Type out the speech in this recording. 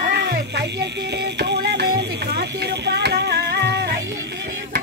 கையில் திரு சூளமேந்தி காத்திருப்பாளா. கையில் திரு.